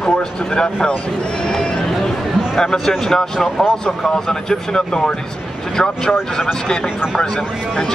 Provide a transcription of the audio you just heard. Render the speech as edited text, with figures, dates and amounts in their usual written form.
Recourse to the death penalty. Amnesty International also calls on Egyptian authorities to drop charges of escaping from prison and